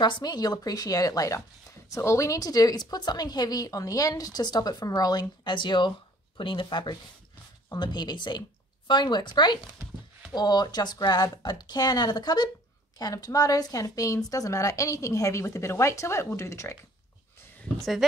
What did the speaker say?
Trust me, you'll appreciate it later. So all we need to do is put something heavy on the end to stop it from rolling as you're putting the fabric on the PVC. Foam works great, or just grab a can out of the cupboard, can of tomatoes, can of beans, doesn't matter, anything heavy with a bit of weight to it will do the trick. So